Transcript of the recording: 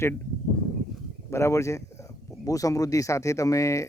બરાબર છે. ભૂ સમૃદ્ધિ સાથે તમે.